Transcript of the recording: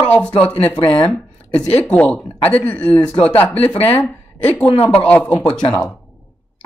Of slot in a frame is equal، عدد السلوتات بال frame equal number of input channel.